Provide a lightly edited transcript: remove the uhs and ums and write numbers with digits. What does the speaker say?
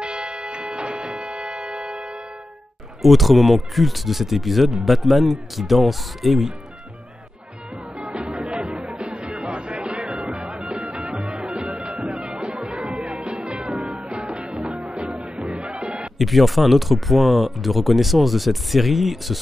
Autre moment culte de cet épisode, Batman qui danse, eh oui. Et puis enfin, un autre point de reconnaissance de cette série, ce